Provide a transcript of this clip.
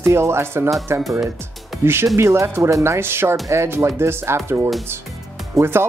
Steel as to not temper it. You should be left with a nice sharp edge like this afterwards. With all